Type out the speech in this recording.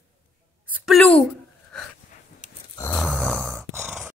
Сплю.